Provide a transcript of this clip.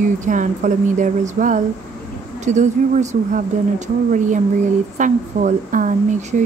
You can follow me there as well. To those viewers who have done it already, I'm really thankful, and make sure